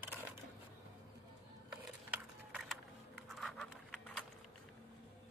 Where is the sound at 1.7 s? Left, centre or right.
Centre.